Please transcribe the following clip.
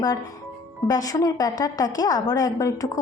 এবার বেসনের ব্যাটারটাকে আবারও একবার একটু খুব